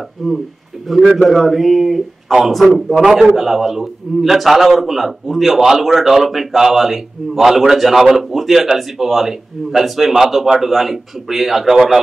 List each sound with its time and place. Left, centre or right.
0.2 s a man's voice: centre
2.9 s a man's voice: centre